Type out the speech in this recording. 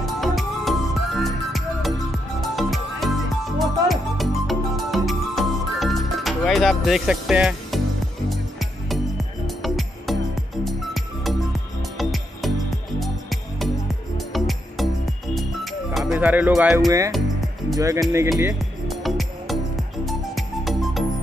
तो गाइस आप देख सकते हैं काफ़ी सारे लोग आए हुए हैं एंजॉय करने के लिए।